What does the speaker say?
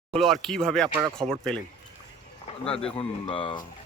হলো আর কিভাবে আপনারা খবর পেলেন? না দেখুন,